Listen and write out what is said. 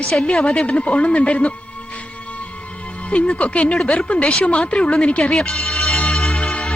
ശല്യമാവാതെ ഇവിടുന്ന് പോണമെന്നുണ്ടായിരുന്നു. നിങ്ങൾക്കൊക്കെ എന്നോട് വെറുപ്പും ദേഷ്യവും മാത്രമേ ഉള്ളൂ എന്ന് എനിക്കറിയാം.